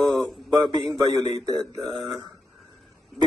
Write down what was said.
Ba being violated?